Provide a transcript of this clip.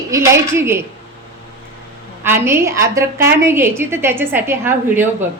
इलायची घे आणि अद्रक का नाही घ्यायची, तर त्याच्यासाठी हा व्हिडिओ बघ.